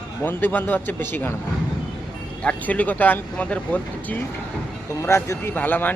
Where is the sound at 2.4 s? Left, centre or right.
Centre.